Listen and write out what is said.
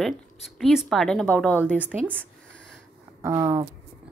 So please pardon about all these things.